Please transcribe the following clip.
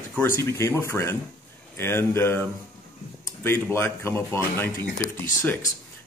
Of course, he became a friend, and Fade to Black come up on 1956.